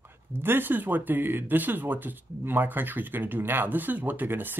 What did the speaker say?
This is what my country is going to do now. This is what they're going to see.